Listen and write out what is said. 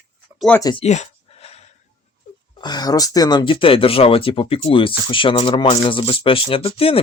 Платять і розтином дітей держава, типу, піклується, хоча на нормальне забезпечення дитини.